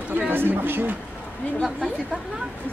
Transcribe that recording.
C'est marché. On va passer par là.